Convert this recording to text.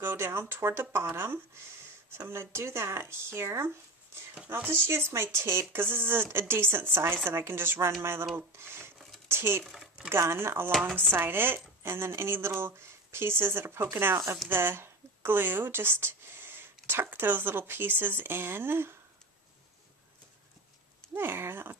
Go down toward the bottom. So I'm going to do that here. And I'll just use my tape because this is a decent size that I can just run my little tape gun alongside it. And then any little pieces that are poking out of the glue, just tuck those little pieces in. There, that looks